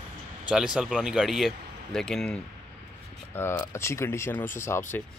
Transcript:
40 साल पुरानी गाड़ी है, लेकिन अच्छी कंडीशन में उस हिसाब से।